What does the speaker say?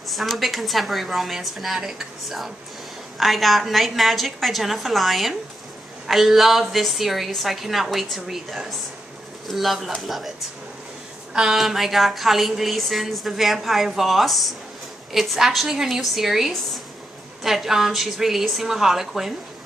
So I'm a big contemporary romance fanatic. So I got Night Magic by Jennifer Lyon. I love this series, so I cannot wait to read this. Love, love, love it. I got Colleen Gleason's The Vampire Voss. It's actually her new series that she's releasing with Harlequin.